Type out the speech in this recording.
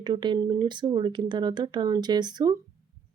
To 10 minutes ఉడికిన తర్వాత turn చేస్తూ.